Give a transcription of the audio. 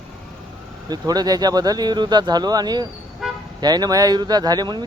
मी थोडं त्याच्याबद्दल विरोधात झालो आणि त्यानं माझ्या विरोधात झाले म्हणून मी.